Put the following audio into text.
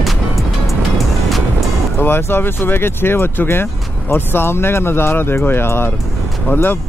तो भाई साहब अभी सुबह के 6 बज चुके हैं और सामने का नज़ारा देखो यार, मतलब।